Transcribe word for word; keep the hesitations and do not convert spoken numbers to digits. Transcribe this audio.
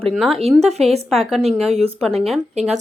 அப்படின்னா இந்த ஃபேஸ் பேக்கை நீங்கள் யூஸ் பண்ணுங்கள். எங்கள்.